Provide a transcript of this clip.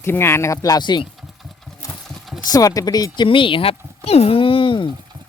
ทีมงานนะครับลาวซิ่ง สวัสดีจิมมี่ครับ